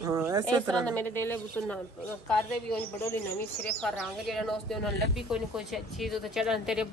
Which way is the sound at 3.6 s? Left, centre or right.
Centre.